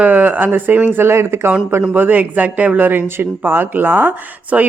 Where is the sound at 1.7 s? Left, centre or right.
Right.